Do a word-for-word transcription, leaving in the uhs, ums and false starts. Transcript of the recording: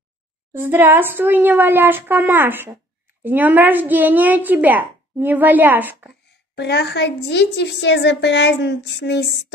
Здравствуй, неваляшка Маша. С днем рождения тебя, неваляшка. Проходите все за праздничный стол.